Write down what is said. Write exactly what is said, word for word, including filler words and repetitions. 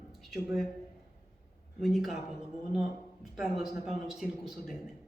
Щоб мені капало, бо воно вперлось, напевно, в стінку судини.